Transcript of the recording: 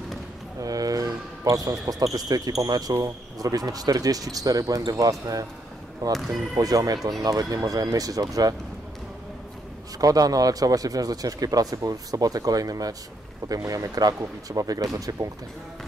Patrząc po statystyki po meczu, zrobiliśmy 44 błędy własne. To na tym poziomie to nawet nie możemy myśleć o grze. Szkoda, no ale trzeba się wziąć do ciężkiej pracy, bo już w sobotę kolejny mecz. Podejmujemy Kraków i trzeba wygrać za 3 punkty.